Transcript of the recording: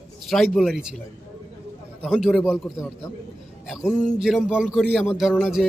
Strike বোলারই ছিলাম, তখন জোরে বল করতে পারতাম। এখন যেরকম বল করি, আমার ধারণা যে